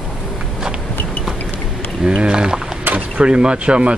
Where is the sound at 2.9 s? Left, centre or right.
Right.